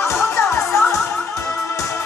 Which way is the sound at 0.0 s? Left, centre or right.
Left.